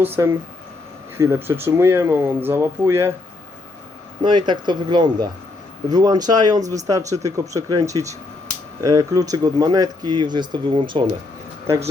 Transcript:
Plusem. Chwilę przytrzymujemy, on załapuje. No i tak to wygląda. Wyłączając, wystarczy tylko przekręcić kluczyk od manetki i już jest to wyłączone. Także